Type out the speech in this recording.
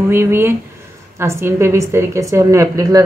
हुई है। आस्तीन पे भी इस तरीके से हमने एप्लिक लगा।